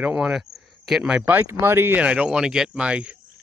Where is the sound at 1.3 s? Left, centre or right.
Right.